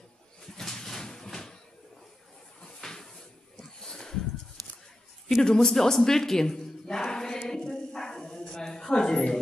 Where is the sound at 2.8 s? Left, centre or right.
Centre.